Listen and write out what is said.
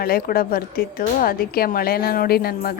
ಮಳೆ ಕೂಡ ಬರ್ತಿತ್ತು. ಅದಕ್ಕೆ ಮಳೆನ ನೋಡಿ ನನ್ನ ಮಗ.